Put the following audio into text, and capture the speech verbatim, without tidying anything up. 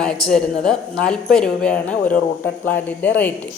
അയച്ചു തരുന്നത്. നാൽപ്പത് രൂപയാണ് ഒരു റൂട്ടഡ് പ്ലാന്റിന്റെ റേറ്റ്.